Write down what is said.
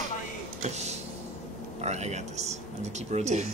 Alright, I got this. I'm gonna keep rotating.